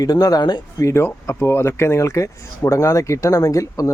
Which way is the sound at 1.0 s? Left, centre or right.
Left.